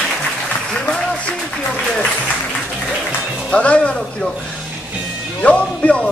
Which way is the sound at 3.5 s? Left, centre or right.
Centre.